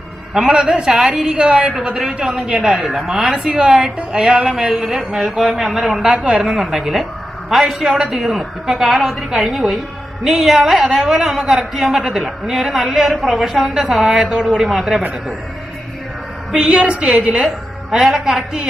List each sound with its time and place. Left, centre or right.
0.3 s speech: centre
6.0 s a woman's voice: right
6.4 s speech: centre
16.5 s a woman's voice: centre
17.9 s speech: centre